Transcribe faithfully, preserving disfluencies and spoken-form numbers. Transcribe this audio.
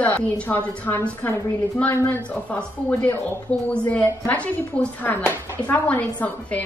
Be in charge of time, just kind of relive moments or fast forward it or pause it. Imagine if you pause time, like if I wanted something.